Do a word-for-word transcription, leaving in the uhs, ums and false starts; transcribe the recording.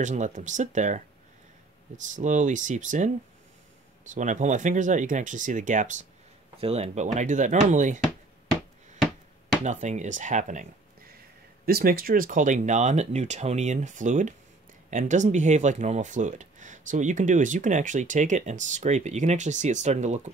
And let them sit there, it slowly seeps in. So when I pull my fingers out, you can actually see the gaps fill in. But when I do that normally, nothing is happening. This mixture is called a non-Newtonian fluid, and it doesn't behave like normal fluid. So what you can do is you can actually take it and scrape it. You can actually see it starting to look